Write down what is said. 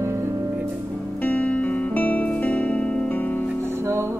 So.